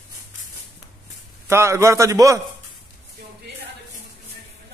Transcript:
Tá, agora tá de boa?